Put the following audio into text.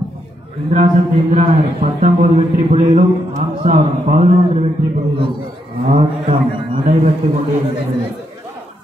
இந்திராசக்தி இந்திரா நகர் 19 வெற்றி புள்ளிகளும் அம்சாபுரம் 11 வெற்றி புள்ளிகளும். ஆட்டம் நடைபெற்றுக் கொண்டே இருக்கிறது.